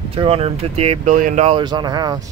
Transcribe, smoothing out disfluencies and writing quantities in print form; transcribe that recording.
$258 billion on a house.